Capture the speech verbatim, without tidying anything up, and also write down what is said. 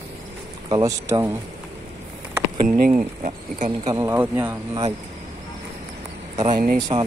Kalau sedang bening ya, ikan-ikan lautnya naik. Karena ini sangat.